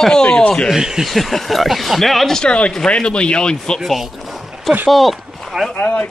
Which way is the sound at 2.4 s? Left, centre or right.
Left.